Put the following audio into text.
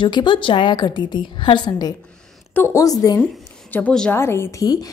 जो कि वो जाया करती थी हर संडे। तो उस दिन जब वो जा रही थी।